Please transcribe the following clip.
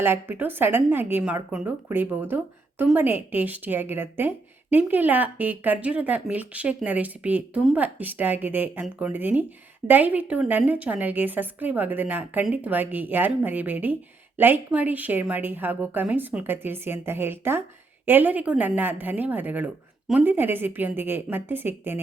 ಹಾಕ್ಬಿಟ್ಟು ಸಡನ್ನಾಗಿ ಮಾಡಿಕೊಂಡು ಕುಡಿಬೋದು, ತುಂಬಾ ಟೇಸ್ಟಿಯಾಗಿರುತ್ತೆ. ನಿಮಗೆಲ್ಲ ಈ ಖರ್ಜೂರದ ಮಿಲ್ಕ್ ಶೇಕ್ನ ರೆಸಿಪಿ ತುಂಬ ಇಷ್ಟ ಆಗಿದೆ ಅಂದ್ಕೊಂಡಿದ್ದೀನಿ. ದಯವಿಟ್ಟು ನನ್ನ ಚಾನಲ್ಗೆ ಸಬ್ಸ್ಕ್ರೈಬ್ ಆಗೋದನ್ನು ಖಂಡಿತವಾಗಿ ಯಾರೂ ಮರಿಬೇಡಿ. ಲೈಕ್ ಮಾಡಿ, ಶೇರ್ ಮಾಡಿ ಹಾಗೂ ಕಮೆಂಟ್ಸ್ ಮೂಲಕ ತಿಳಿಸಿ ಅಂತ ಹೇಳ್ತಾ ಎಲ್ಲರಿಗೂ ನನ್ನ ಧನ್ಯವಾದಗಳು. ಮುಂದಿನ ರೆಸಿಪಿಯೊಂದಿಗೆ ಮತ್ತೆ ಸಿಗ್ತೇನೆ.